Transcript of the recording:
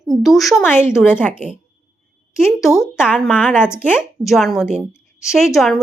200 mile দূরে থাকে, কিন্তু তার মার আজকে জন্মদিন। সেই জন্ম।